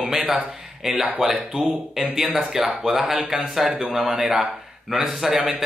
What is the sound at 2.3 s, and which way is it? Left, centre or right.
Speech, centre.